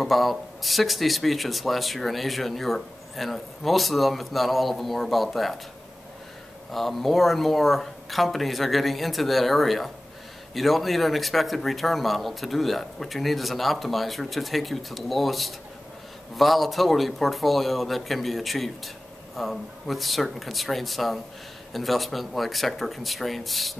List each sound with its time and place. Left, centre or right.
0.0 s speech: centre
6.7 s speech: centre